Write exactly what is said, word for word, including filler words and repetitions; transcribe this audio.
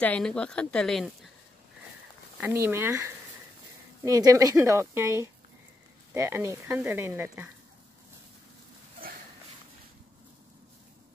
ใจนึกว่าคันเตเลน อันนี้ไหม นี่จะเป็นดอกไง แต่อันนี้คันเตเลนแหละจ้ะ